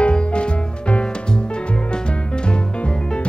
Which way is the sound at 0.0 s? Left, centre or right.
Left.